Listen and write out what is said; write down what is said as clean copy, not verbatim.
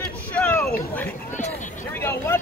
Show. Here we go. One.